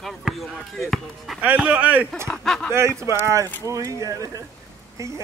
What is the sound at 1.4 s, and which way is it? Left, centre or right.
Speech, centre.